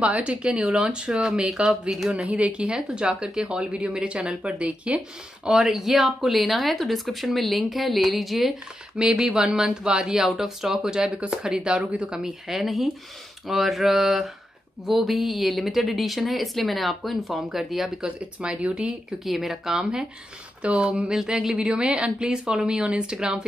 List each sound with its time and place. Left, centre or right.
0.0 s speech: right; by 2.0 s centre
2.2 s speech: right
5.6 s a woman's voice: centre
11.8 s speech: right
12.4 s speech: centre
18.6 s speech: right
19.2 s a woman's voice: centre; by 21.0 s right
21.1 s a woman's voice: centre